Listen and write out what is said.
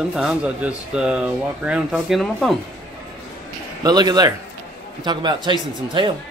Sometimes I just walk around and talk into my phone. But look at there. You talk about chasing some tail.